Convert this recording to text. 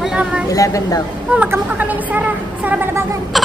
Wala man. 11 daw. Oh, magkamukha kami ni Sarah. Sarah Balabagan.